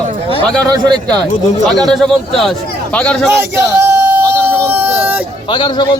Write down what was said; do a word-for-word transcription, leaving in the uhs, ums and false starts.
পাকা আঠারোশো টাকা, পাকা আঠারোশো পঞ্চাশ, পাকা আঠারোশো পঞ্চাশ, পাকা আঠারোশো পঞ্চাশ, পাকা আঠারোশো।